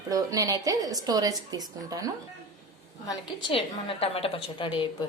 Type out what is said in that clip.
ఇప్పుడు నేనైతే స్టోరేజ్కి తీసుకుంటాను. మనకి మన టమాటా పచ్చడి రెడీ అయిపోయింది.